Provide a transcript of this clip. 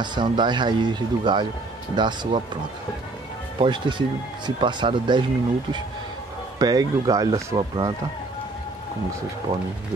Das raízes do galho da sua planta. Pode ter sido se passado 10 minutos, pegue o galho da sua planta, como vocês podem ver.